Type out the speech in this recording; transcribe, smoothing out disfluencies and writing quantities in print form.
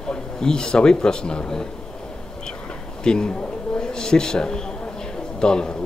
यी सबै प्रश्नहरूमा तीन शीर्ष दलहरू।